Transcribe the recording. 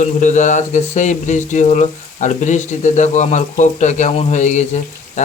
Video. আর আজকে সেই বৃষ্টি হলো, আর বৃষ্টিতে দেখো আমার খোপটা কেমন হয়ে গেছে।